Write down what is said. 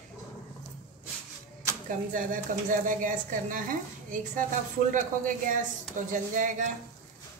कम ज़्यादा कम ज़्यादा गैस करना है। एक साथ आप फुल रखोगे गैस तो जल जाएगा।